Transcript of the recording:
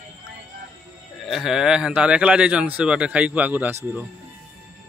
ହେ, ହେନ୍ତା ଏକଲା ଯାଇଛନ୍, ସେ ବାଟେ ଖାଇ ଖୁଆ କରି ଆସବି ରୋ।